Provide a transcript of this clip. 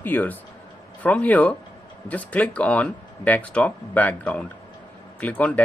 Appears. From here, just click on desktop background. Click on